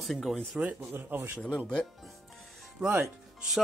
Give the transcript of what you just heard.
Nothing going through it, but obviously a little bit. Right, so.